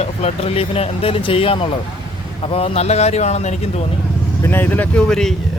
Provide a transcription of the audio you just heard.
Flood റിലീഫിന് എന്തെങ്കിലും ചെയ്യുക എന്നുള്ളത്. അപ്പോൾ നല്ല കാര്യമാണെന്ന് എനിക്കും തോന്നി. പിന്നെ ഇതിലൊക്കെ ഉപരി